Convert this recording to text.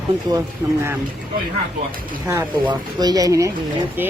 มันตัวงาม ก็อีกห้าตัว ๆ ห้าตัว ตัวใหญ่เห็นไหมโอเค